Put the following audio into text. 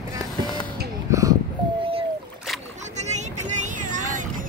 No, están ahí, al lado.